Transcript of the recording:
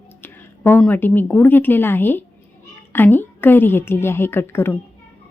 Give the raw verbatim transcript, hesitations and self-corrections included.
पाऊण वाटी मी गूळ घेतलेला आहे आणि कैरी घेतलेली आहे कट करून.